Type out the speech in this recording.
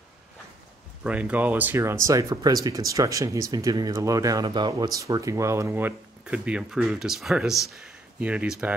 Brian Gall is here on site for Presby Construction. He's been giving me the lowdown about what's working well and what could be improved as far as Unity's